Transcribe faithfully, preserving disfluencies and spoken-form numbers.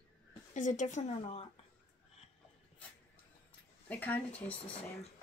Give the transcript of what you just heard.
Is it different or not? It kind of tastes the same.